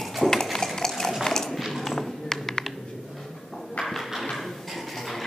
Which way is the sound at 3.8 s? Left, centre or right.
Centre.